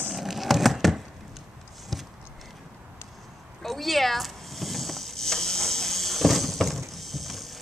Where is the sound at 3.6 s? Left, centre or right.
Centre.